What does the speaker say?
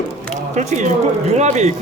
솔직히 융합이.